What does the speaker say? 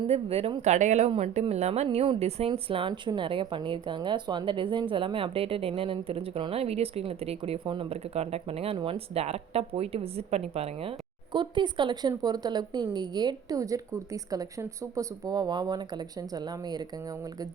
வந்து வெறும் கடையளவு மட்டும் இல்லாமல் நியூ டிசைன்ஸ் லான்ச்சும் நிறைய பண்ணியிருக்காங்க. ஸோ அந்த டிசைன்ஸ் எல்லாமே அப்டேட்டட் என்னென்னு தெரிஞ்சுக்கணுன்னா வீடியோ ஸ்க்ரீனில் தெரியக்கூடிய ஃபோன் நம்பருக்கு காண்டாக்ட் பண்ணுங்கள். அண்ட் ஒன்ஸ் டேரெக்டாக போயிட்டு விசிட் பண்ணி பாருங்கள். குர்த்திஸ் கலெக்ஷன் பொறுத்தளவுக்கு இங்கே A to Z kurtis collection super சூப்பராக வாவான கலெக்ஷன்ஸ் எல்லாமே இருக்குங்க. உங்களுக்கு.